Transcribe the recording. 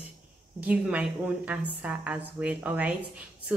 give my own answer as well. All right, so